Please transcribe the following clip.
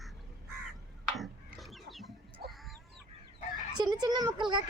చిన్న చిన్న ముక్కలుగా.